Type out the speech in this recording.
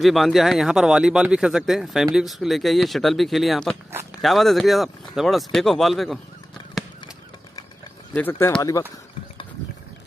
भी बांध दिया है। यहाँ पर वॉलीबॉल भी खेल सकते हैं, फैमिली को लेके आइए, शटल भी खेलिए यहाँ पर। क्या बात है ज़करिया साहब, ज़बरदस्त, फेंको बॉल फेंको। देख सकते हैं वॉलीबॉल।